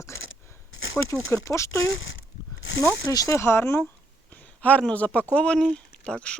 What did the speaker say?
Хоч Укрпоштою, але прийшли гарно, гарно запаковані, так що.